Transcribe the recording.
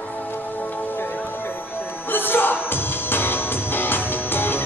Let's go!